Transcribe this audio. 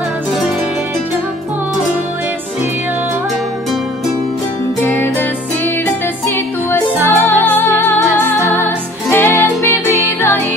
Bella poesía. ¿Qué decirte si tú estás en mi vida?